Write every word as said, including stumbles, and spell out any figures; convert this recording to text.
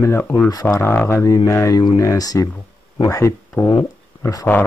املأ الفراغ بما يناسب. أحب الفراغ.